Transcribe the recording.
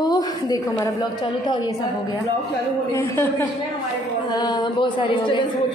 देखो हमारा ब्लॉग चालू था और ये सब हो गया। ब्लॉग चालू होने के बीच में हमारे हाँ, बहुत सारे हो गए।